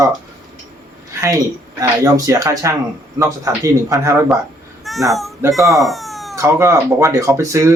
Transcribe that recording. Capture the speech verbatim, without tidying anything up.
ให้อ่ายอมเสียค่าช่างนอกสถานที่ หนึ่งพันห้าร้อย บาทนะครับแล้วก็เขาก็บอกว่าเดี๋ยวเขาไปซื้อ